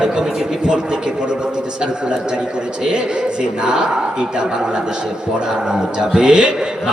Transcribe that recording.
কমিটির রিপোর্ট দেখে পরবর্তীতে সার্কুলার জারি করেছে যে না, এটা বাংলাদেশে পড়ানো যাবে না।